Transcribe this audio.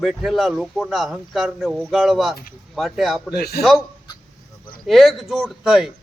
બેઠેલા લોકોના અહંકારને ઓગાળવા માટે આપણે સૌ એકજૂટ થઈ.